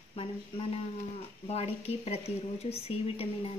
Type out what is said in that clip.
మన బాడీకి ప్రతిరోజు సి విటమిన్.